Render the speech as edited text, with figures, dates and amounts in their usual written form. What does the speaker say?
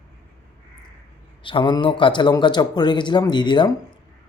সামান্য কাঁচা লঙ্কা চপ করে রেখেছিলাম, দিয়ে দিলাম।